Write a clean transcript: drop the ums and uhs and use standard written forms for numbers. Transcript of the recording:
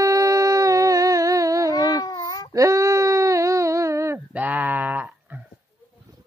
Ba.